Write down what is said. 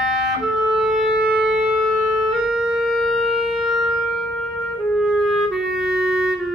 (no speech)